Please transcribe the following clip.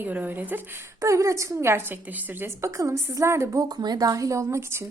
Göre öyledir. Böyle bir açılım gerçekleştireceğiz. Bakalım sizler de bu okumaya dahil olmak için.